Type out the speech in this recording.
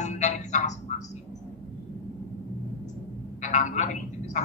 Dari kita masing-masing. Dan alhamdulillah di itu.